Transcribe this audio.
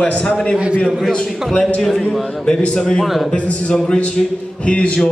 West. How many of you have been on Green Street? Plenty of you. Maybe some of you have got businesses on Green Street. Here's your